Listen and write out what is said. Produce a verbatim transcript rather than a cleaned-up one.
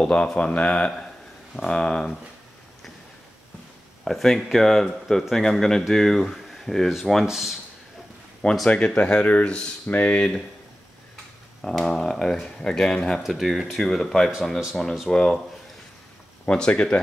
Hold off on that. Um, I think uh, the thing I'm gonna do is once, once I get the headers made, uh, I again have to do two of the pipes on this one as well. Once I get the